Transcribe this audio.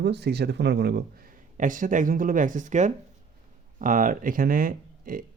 সিক্সের সাথে 15 গুণ হইব। এক্সের সাথে এক গুণ করলে হবে এক্স স্কোয়ার, আর এখানে।